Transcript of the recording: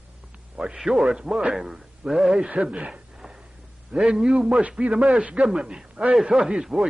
Why, sure, it's mine. Why, thunder. Then you must be the masked gunman. I thought his voice.